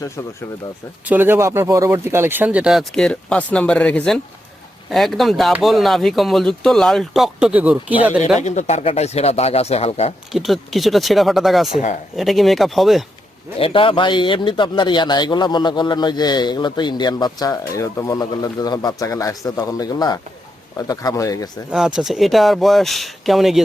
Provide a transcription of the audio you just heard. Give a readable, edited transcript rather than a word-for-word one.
সুযোগ সুবিধা আছে। চলে যাবো আপনার পরবর্তী কালেকশন, যেটা আজকের 5 নম্বরে রেখেছেন। একদম ডাবল নাভি কম্বলযুক্ত লাল টকটকে গরু। কি জাতের এটা? কিন্তু তার কাটায় ছেঁড়া দাগ আছে হালকা। কিছুটা ছেঁড়া ফাটা দাগ আছে। হ্যাঁ। এটা কি মেকআপ হবে? এটা ভাই এমনি তো আপনার ইয়া না, এগুলা মনে করলেন ওই যে এগুলো তো ইন্ডিয়ান বাচ্চা, এগুলো তো মনে করলেন যে যখন বাচ্চা কালে আসছে তখন এগুলা হয়তো খাম হয়ে গেছে। আচ্ছা আচ্ছা, এটার বয়স কেমন এগিয়ে?